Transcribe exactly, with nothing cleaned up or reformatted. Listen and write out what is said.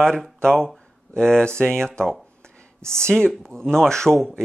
Tal, é, senha tal. Se não achou.